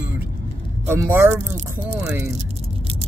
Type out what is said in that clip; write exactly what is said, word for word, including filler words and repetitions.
A Marvel coin.